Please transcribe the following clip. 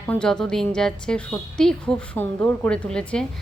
এখন যত দিন যাচ্ছে সত্যিই খুব সুন্দর করে তুলেছে।